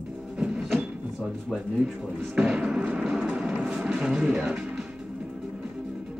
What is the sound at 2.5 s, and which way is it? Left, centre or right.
Speech, centre.